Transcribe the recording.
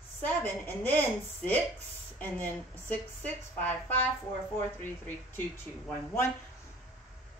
7, and then 6, and then 6, 6, 5, 5, 4, 4, 3, 3, 2, 2, 1, 1.